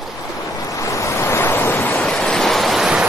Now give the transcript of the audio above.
(no speech)